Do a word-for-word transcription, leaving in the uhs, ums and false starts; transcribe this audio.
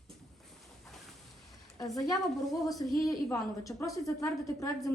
Заява Борового Сергія Івановича просить затвердити проект.